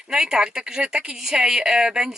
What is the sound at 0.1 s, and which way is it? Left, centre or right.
A man's voice, centre.